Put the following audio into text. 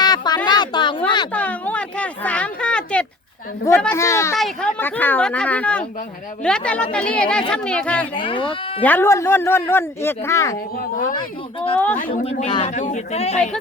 ฝันได้ต่องวด ต่องวดค่ะ357แต่ว่าซื้อใต้เขามาขึ้นเบิดค่ะพี่น้อง เหลือแต่ลอตเตอรี่ได้ซ้ำนี่ค่ะ เดี๋ยวล้วนล้วนล้วนล้วนอีกค่ะ โอ้ยไปคือ